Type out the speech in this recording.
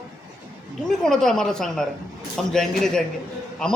तुम्ही कोणाचं आम्हाला सांगणार आहे हम जाएंगे, नहीं जाएंगे? आम्हाला.